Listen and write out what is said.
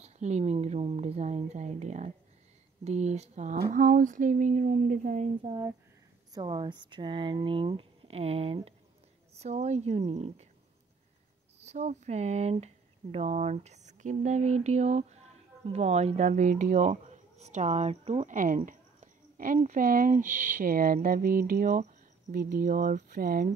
Living room designs ideas. These farmhouse living room designs are so stunning and so unique. So friend, don't skip the video, watch the video start to end, and friends, share the video with your friends.